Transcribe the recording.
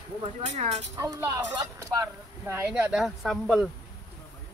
Oh, masih banyak. Allahu Akbar. Nah, ini ada sambal.